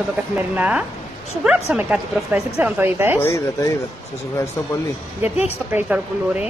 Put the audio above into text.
Εδώ καθημερινά. Σου γράψαμε κάτι προχθές, δεν ξέρω αν το είδες. Το είδα, το είδα. Σας ευχαριστώ πολύ. Γιατί έχεις το καλύτερο κουλούρι;